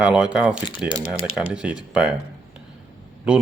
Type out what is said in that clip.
590 เหรียญนะรายการที่ 48 รุ่น